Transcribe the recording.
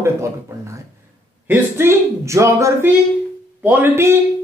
मोटे तौर पे पढ़ना है। History, geography, polity,